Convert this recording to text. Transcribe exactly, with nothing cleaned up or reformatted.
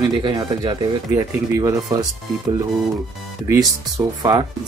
देखा यहाँ तक जाते हुए। I think we were the first people who reached so far.